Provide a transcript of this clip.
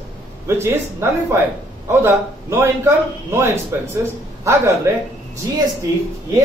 which is nullified. ಹೌದಾ? No income, no expenses. ಹಾಗಾದ್ರೆ GST.